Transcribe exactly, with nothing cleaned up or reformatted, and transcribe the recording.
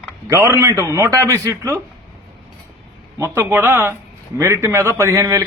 Government నూట యాభై సీట్లు మొత్తం కూడా మెరిట్ మీద పదిహేను వేలు.